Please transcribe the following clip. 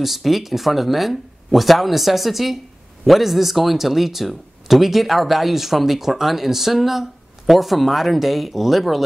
Speak in front of men without necessity? What is this going to lead to? Do we get our values from the Quran and Sunnah or from modern day liberalism?